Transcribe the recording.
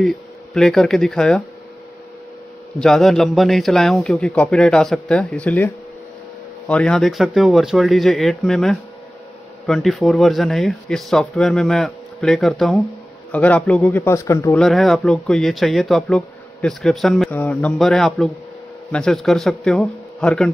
Play करके दिखाया। ज़्यादा लंबा नहीं चलाया हूँ क्योंकि कॉपीराइट आ सकता है इसलिए। और यहाँ देख सकते हो वर्चुअल डीजे 8 में मैं 24 वर्जन है ये, इस सॉफ्टवेयर में मैं प्ले करता हूँ। अगर आप लोगों के पास कंट्रोलर है, आप लोग को ये चाहिए तो आप लोग डिस्क्रिप्शन में नंबर है, आप लोग मैसेज कर सकते हो। हर